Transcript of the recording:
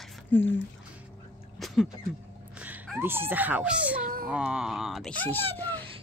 This is a house. Oh, this is.